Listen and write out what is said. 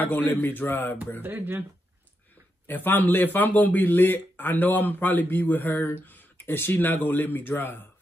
Not gonna let me drive, bro. If I'm lit, if I'm gonna be lit, I know I'm probably be with her, and she not gonna let me drive.